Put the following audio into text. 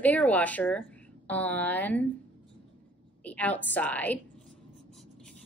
Bigger washer on the outside.